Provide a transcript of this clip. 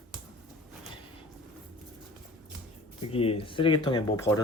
여기 쓰레기통에 뭐 버려.